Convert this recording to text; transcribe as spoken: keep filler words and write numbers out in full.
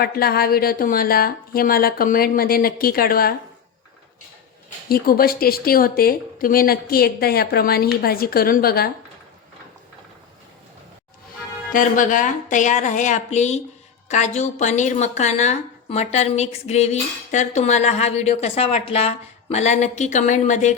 वाटला हा व्हिडिओ तुम्हाला हे मला कमेंटमध्ये नक्की कळवा. ही खूपच टेस्टी होते, तुम्ही नक्की एकदा ह्याप्रमाणे ही भाजी करून बघा. तर बघा, तयार आहे आपली काजू पनीर मखाना मटर मिक्स ग्रेव्ही. तर तुम्हाला हा व्हिडिओ कसा वाटला मला नक्की कमेंटमध्ये.